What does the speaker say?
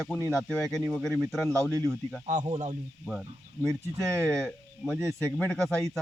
कोणी नातेवाईकांनी वगैरे मित्रांनी लावलेली होती का? हा, हो, लावली होती. बरं, मिरचीचे म्हणजे सेगमेंट कसा आहे हिचा?